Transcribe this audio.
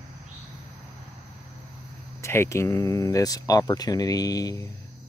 Taking this opportunity.